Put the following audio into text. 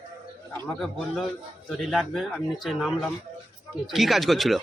আমাকে বললো দড়ি লাগবে, আমি নিচে নামলাম। নিচে কি কাজ করছিল?